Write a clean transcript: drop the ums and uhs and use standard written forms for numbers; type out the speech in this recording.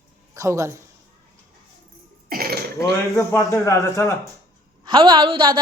खाऊ घाल. हो, एकदम पातळ दादा, चला. हळूहळू दादा.